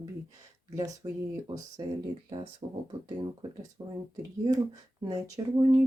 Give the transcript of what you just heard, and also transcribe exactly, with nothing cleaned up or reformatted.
Для своєї оселі, для свого будинку, для свого інтер'єру не червоні.